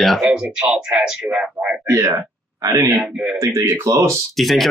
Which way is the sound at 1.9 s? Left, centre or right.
Right.